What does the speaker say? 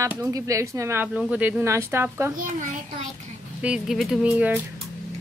आप लोगों की प्लेट्स में मैं आप लोगों को दे दूँ नाश्ता आपका। ये हमारे toy. Please give it to me your।